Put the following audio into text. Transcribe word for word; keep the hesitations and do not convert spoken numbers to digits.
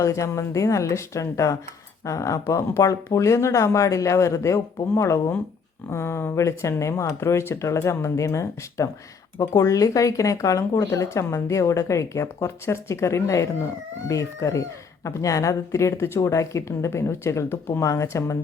ചമ്മന്തി നല്ല ഇഷ്ടമാണ് കേട്ടോ. അപ്പോൾ പുളിയൊന്നും ഇടാൻ പാടില്ല, വെറുതെ ഉപ്പും മുളകും വെളിച്ചെണ്ണയും മാത്രം ഒഴിച്ചിട്ടുള്ള ചമ്മന്തിയാണ് ഇഷ്ടം. അപ്പോൾ കൊള്ളി കഴിക്കണേക്കാളും കൂടുതൽ ചമ്മന്തി അവിടെ കഴിക്കുക. അപ്പോൾ കുറച്ച് ഇറച്ചിക്കറി ഉണ്ടായിരുന്നു, ബീഫ് കറി. അപ്പോൾ ഞാനത് ഇത്തിരി എടുത്ത് ചൂടാക്കിയിട്ടുണ്ട്. പിന്നെ ഉച്ചക്കലത്തെ ഉപ്പുമാങ്ങ ചമ്മന്തി.